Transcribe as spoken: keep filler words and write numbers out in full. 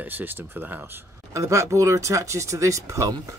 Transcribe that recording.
System for the house. And the backballer attaches to this pump.